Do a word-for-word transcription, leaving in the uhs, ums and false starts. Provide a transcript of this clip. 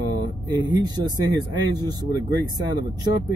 Uh, and he shall send his angels with a great sound of a trumpet.